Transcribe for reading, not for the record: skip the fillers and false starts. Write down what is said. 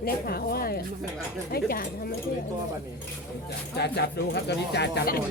ได้ข่าวว่า ให้จ่าทำมาช่วย จ่าจับดูครับตอนนี้จ่าจับดู